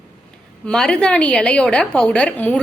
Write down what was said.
மருதாணி இலையோட பவுடர் 3